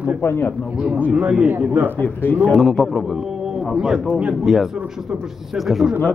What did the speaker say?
Ну, понятно, вы вышли, да. Но мы попробуем. А нет, потом нет, будет Я 46 по 60 скажу. Тоже, да.